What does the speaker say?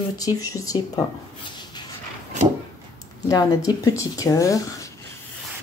Votif, je sais pas. Là, on a des petits cœurs.